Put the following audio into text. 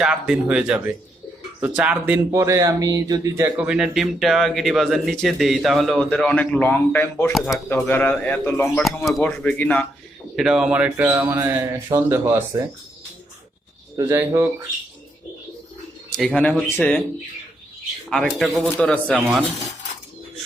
4 দিন হয়ে যাবে। তো 4 দিন পরে আমি যদি জ্যাকোবিনের ডিমটা গিরিবাজের নিচে দেই, তাহলে ওদের অনেক লং টাইম বসে থাকতে হবে, আর এত লম্বা সময় বসবে কিনা সেটাও আমার একটা মানে সন্দেহ আছে। তো যাই হোক, এখানে হচ্ছে আরেকটা কবুতর আছে আমার।